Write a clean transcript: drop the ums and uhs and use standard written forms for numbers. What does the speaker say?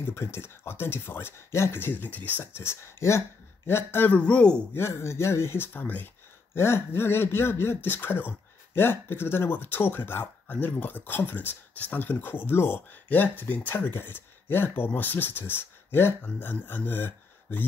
Fingerprinted, identified, yeah, because he's linked to these sectors, yeah, overrule, yeah, his family, yeah, discredit them, yeah, because they don't know what they're talking about, and they haven't got the confidence to stand up in a court of law, yeah, to be interrogated, yeah, by my solicitors, yeah, and the